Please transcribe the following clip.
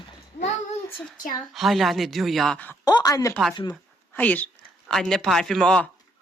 Ben bunu çıkacağım. Hala ne diyor ya? O anne parfümü. Hayır. Anne parfümü o.